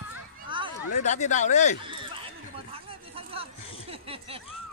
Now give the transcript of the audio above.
Lên đá tiền đạo đi.